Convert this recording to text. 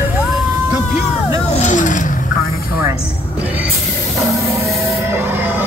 Computer, no! Carnotaurus.